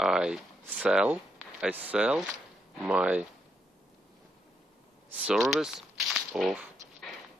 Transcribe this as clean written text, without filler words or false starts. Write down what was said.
I sell my service of.